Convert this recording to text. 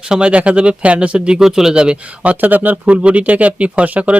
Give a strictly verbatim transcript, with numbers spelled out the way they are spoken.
সময় দেখা যাবে ফেয়ারনেসের দিকেও চলে যাবে। অর্থাৎ আপনার ফুল বডিটাকে আপনি ফর্সা করার।